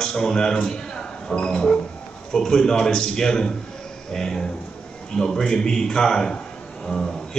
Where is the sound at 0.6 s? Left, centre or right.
Centre.